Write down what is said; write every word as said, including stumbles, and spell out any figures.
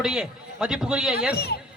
மதிப்புக்குரிய எஸ்.